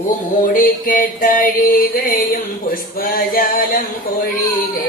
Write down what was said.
മൂടിക്കെട്ടഴികയും പുഷ്പജാലം കൊഴികയും.